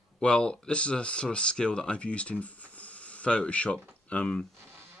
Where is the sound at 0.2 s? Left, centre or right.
Left.